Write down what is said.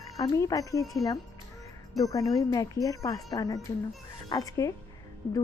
আমিই পাঠিয়েছিলাম দোকানে ওই ম্যাগি আর পাস্তা আনার জন্য। আজকে।